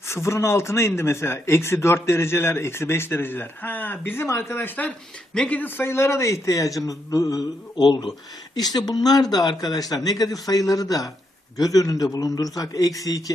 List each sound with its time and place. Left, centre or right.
0.1 s speech: left
4.9 s speech: centre
5.5 s speech: left